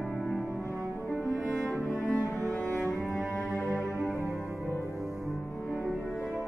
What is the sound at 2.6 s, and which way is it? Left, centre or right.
Cello, left.